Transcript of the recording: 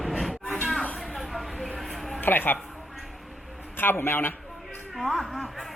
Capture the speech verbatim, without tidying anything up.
เท่าไหร่ครับ ข้าวผมไม่เอานะ อ๋อ